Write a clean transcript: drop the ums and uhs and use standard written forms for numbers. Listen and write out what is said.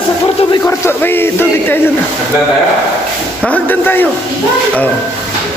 Sa kwarto, may kwarto, may tubig tayo dyan. Hagdan tayo? Hagdan tayo. Oh.